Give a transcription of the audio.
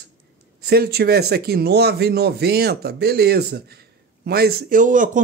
Se ele tivesse aqui 9,90, beleza. Mas eu